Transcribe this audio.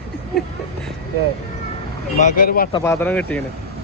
ഉമ്മാക്കൊരു വട്ടപാത്രം കിട്ടിയാണ്.